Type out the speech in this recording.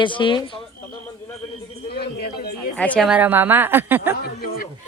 છીએ. આ છે અમારા મામા.